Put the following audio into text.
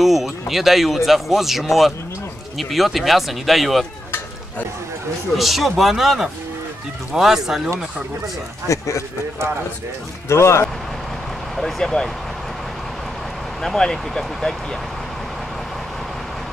Не дают, завхоз жмот. Не пьет и мясо не дает. Еще бананов и два соленых огурца. Два. Разябай. На маленькой какой-то оке.